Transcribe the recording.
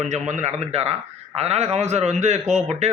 கொஞ்சம் வந்து நடந்துக்கிட்டாராம். அதனால் கமல் சார் வந்து கோவப்பட்டு.